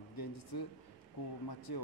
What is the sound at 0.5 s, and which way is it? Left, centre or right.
Speech, left.